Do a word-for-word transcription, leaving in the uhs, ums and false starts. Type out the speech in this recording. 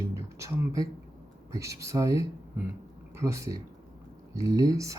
육, 천백, 백십사에 음, 플러스 일, 일, 이, 사.